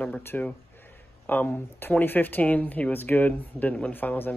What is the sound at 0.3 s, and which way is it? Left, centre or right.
Speech, left.